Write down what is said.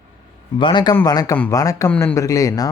வணக்கம் வணக்கம் வணக்கம் நண்பர்களே. நான்